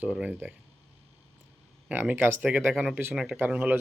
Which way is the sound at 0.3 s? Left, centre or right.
Right.